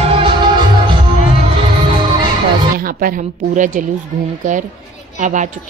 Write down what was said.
और यहाँ पर हम पूरा जुलूस घूमकर अब आ चुके।